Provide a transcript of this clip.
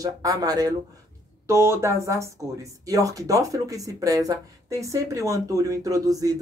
Amarelo, todas as cores. E orquidófilo que se preza tem sempre o antúrio introduzido.